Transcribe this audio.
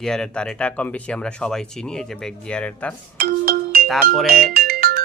গিয়ারের তার, এটা কম বেশি আমরা সবাই চিনি, এই যে ব্যাক গিয়ারের তার। তারপরে